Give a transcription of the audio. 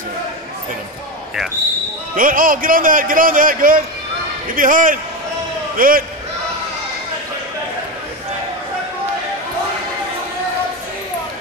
Spin him. Yeah. Good. Oh, get on that. Get on that. Good. Get behind. Good.